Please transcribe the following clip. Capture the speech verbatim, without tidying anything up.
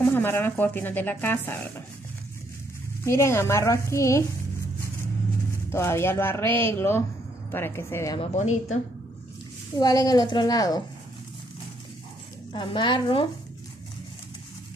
Vamos a amarrar las cortinas de la casa, ¿verdad? Miren, amarro aquí. Todavía lo arreglo para que se vea más bonito. Igual en el otro lado. Amarro.